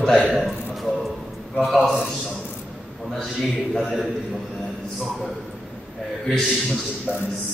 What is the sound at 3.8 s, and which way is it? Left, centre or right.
Speech, centre.